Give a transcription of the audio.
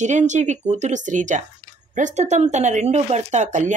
చిరంజీవి కూతురు శ్రీజ ప్రస్తుతం తన రెండో భర్త కళ్యాణ్.